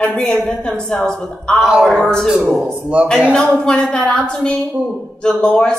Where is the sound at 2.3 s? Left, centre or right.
Centre.